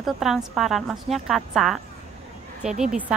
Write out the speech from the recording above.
Itu transparan, maksudnya kaca. Jadi bisa